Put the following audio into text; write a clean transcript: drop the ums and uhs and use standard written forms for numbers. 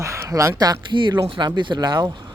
หลังจากที่ลงสนามบินเสร็จแล้ว